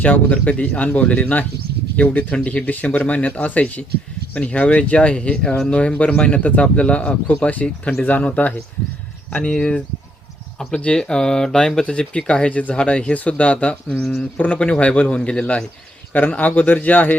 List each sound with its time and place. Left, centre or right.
0.0 s speech: left
2.9 s speech: left
9.6 s speech: left
11.9 s speech: left
16.1 s speech: left